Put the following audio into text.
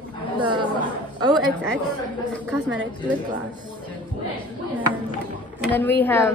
The OXX Cosmetic Lip Gloss. And then we have